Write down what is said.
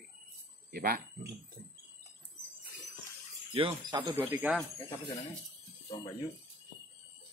Ya, Pak. Yuk, 1 2 3. Ya, siapa jalannya? Tuang banyu.